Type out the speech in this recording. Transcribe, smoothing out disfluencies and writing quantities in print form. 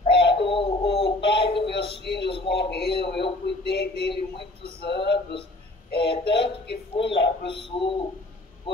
O pai dos meus filhos morreu, eu cuidei dele muitos anos, tanto que fui lá para o Sul.